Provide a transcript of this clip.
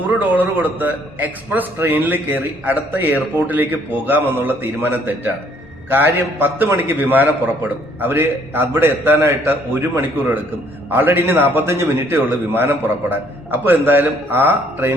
$100 കൊടുത്ത് എക്സ്പ്രസ് ട്രെയിനിൽ കയറി അടുത്ത എയർപോർട്ടിലേക്ക് പോകാമെന്നുള്ള തീരുമാനം തെറ്റാണ്. കാര്യം 10 മണിക്ക് വിമാനം പുറപ്പെടും. അവര് അവിടെ എത്താനായിട്ട് 1 മണിക്കൂർ എടുക്കും. ആൾറെഡി ഇനി 45 മിനിറ്റേ ഉള്ളൂ വിമാനം പുറപ്പെടാൻ. അപ്പോൾ എന്തായാലും ആ ട്രെയിനിൽ.